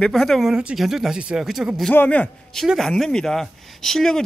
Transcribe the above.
몇 번 하다 보면 솔직히 견적도 날 수 있어요. 그렇죠? 그 무서워하면 실력이 안 늡니다. 실력을.